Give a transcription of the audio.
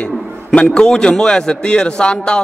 មិនគូជាមួយអាសទារសន្តោ។